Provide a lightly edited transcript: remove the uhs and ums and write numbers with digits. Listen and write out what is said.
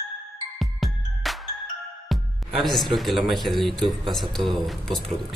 A veces creo que la magia del YouTube pasa todo postproducción.